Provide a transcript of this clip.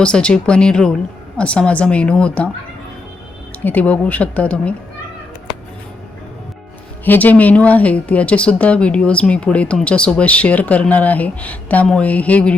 सचिव पनीर रोल असा माझा मेनू होता. इथे बघू शकता तुम्ही. हे जे मेनू आहेत याचेसुद्धा व्हिडिओज मी पुढे तुमच्यासोबत शेअर करणार आहे, त्यामुळे हे व्हिडिओ.